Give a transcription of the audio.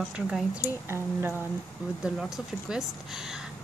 Dr. Gayathri, and with the lots of requests.